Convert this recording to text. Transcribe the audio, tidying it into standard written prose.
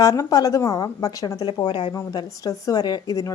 കാരണം പലതുമാവാം. ഭക്ഷണത്തിലെ പോരായ്മ മുതൽ സ്ട്രെസ് വരെ ഇതിനുള്ള.